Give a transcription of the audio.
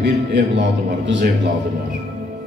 Bir evladı var, qız evladı var.